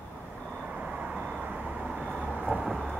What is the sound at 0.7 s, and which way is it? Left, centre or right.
Vehicle, centre.